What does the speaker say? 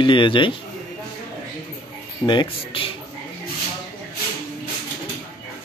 মিলিয়ে যাই। নেক্সট।